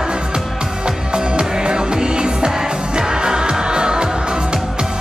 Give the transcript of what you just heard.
Where we sat down.